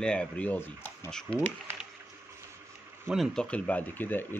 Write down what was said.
لاعب رياضي مشهور. وننتقل بعد كده.